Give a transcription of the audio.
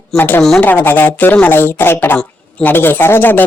மற்றும் மூன்றாவதாக திருமலை திரைப்படம். நடிகை சரோஜா.